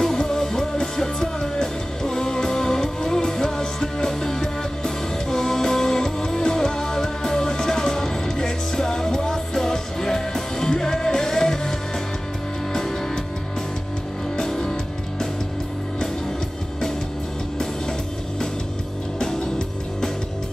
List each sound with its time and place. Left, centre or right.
0.2 s music: centre
12.7 s music: centre
14.3 s music: centre
19.1 s music: left